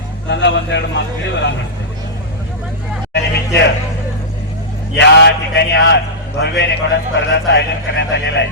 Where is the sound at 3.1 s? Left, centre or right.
Left.